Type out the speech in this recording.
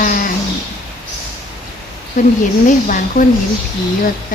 เพิ่นเห็นเด้บางคนเห็นผีว่า